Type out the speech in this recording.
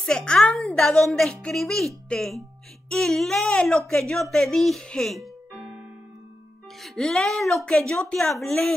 Anda donde escribiste y lee lo que yo te dije. Lee lo que yo te hablé.